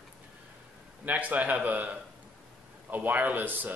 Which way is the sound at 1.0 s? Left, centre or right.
Right.